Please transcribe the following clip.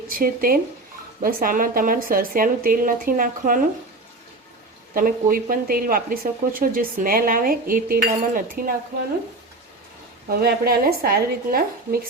છે તેલ. બસ, આમાં તમારે સરસિયાનું તેલ નથી નાખવાનું. તમે કોઈ પણ તેલ વાપરી શકો છો. જે સ્મેલ આવે એ તેલ આમાં નથી નાખવાનું. હવે આપણે આને સારી રીતના મિક્સ.